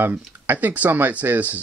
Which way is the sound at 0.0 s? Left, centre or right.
Right.